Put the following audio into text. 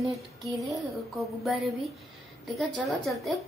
के लिए, उसको गुब्बारे भी, ठीक है। चलो चलते हैं।